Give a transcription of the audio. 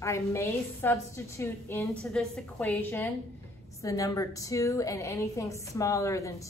I may substitute into this equation. It's the number 2 and anything smaller than